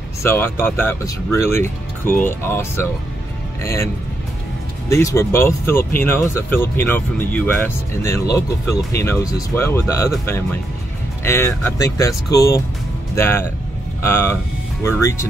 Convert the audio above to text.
So I thought that was really cool also. And these were both Filipinos, a Filipino from the US and then local Filipinos as well with the other family. And I think that's cool that we're reaching.